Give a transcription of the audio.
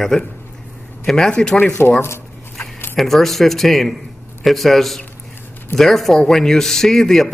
Of it. In Matthew 24 and verse 15, it says, "Therefore, when you see the